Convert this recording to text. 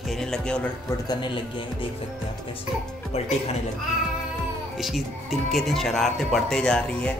खेलने लग गया, उलट पुलट करने लग गया है। देख सकते हैं आप कैसे पलटी खाने लग गया है। इसकी दिन के दिन शरारतें बढ़ते जा रही है।